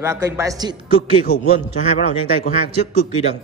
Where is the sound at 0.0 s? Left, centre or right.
Centre.